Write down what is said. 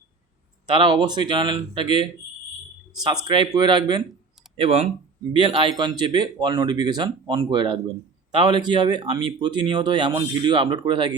তারা অবশ্যই চ্যানেলটাকে সাবস্ক্রাইব করে রাখবেন এবং বেল আইকন চেপে all notification on করে রাখবেন। তাহলে কী হবে, আমি প্রতিনিয়ত এমন ভিডিও আপলোড করে থাকি।